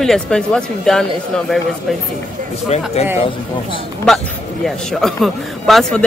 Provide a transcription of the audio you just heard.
Really expensive. What we've done is not very expensive. We spent £10,000. But yeah, sure. But as for the